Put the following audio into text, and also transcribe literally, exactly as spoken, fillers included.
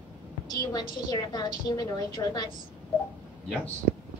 Do you want to hear about humanoid robots? Yes.